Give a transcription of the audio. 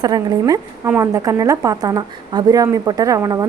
அவன் அந்த கண்ணில் பார்த்தானான். அபிராமி பட்டர் அவனை வந்து.